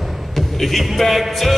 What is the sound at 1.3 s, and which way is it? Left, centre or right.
Music, centre.